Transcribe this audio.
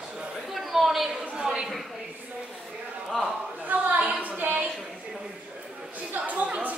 Good morning, good morning. How are you today? She's not talking to